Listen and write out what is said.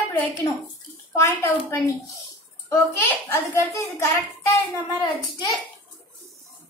இப்படி வைக்கணும், point out பண்ணி. ஓகே, அதுக்கடுத்து இது கரெக்டாக இந்த மாதிரி வச்சுட்டு.